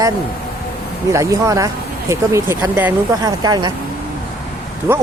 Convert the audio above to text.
น มีหลายยี่ห้อนะ เทคก็มีเทคคันแดงนู้นก็5,900นะ ถือว่า